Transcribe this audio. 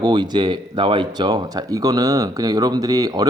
이제 나와 있죠. 자, 이거는 그냥 여러분들이 어려.